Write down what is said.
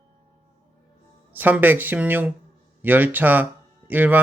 316 열차 일반.